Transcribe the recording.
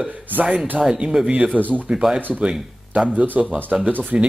Seinen Teil immer wieder versucht mit beizubringen, dann wird's auch was. Dann wird's auch für die